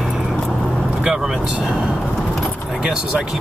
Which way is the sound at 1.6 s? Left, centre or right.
Centre.